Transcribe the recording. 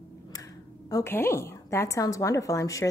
Okay, that sounds wonderful. I'm sure